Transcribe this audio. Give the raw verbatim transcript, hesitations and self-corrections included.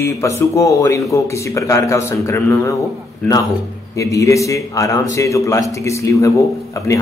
पशु को और इनको किसी प्रकार का संक्रमण हो ना हो। ये धीरे से आराम से जो प्लास्टिक की स्लीव है वो अपने।